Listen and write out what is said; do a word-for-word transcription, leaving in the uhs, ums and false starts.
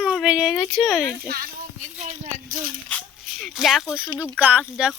বেরিয়ে গেছে। দেখো শুধু গাছ দেখো।